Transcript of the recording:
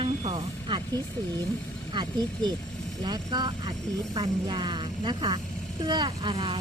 ของอธิศีล อธิจิต และก็อธิปัญญานะคะ เพื่ออะไร?